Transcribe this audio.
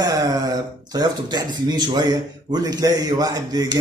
طيارته بتحدف يمين شوية، واللي تلاقي واحد.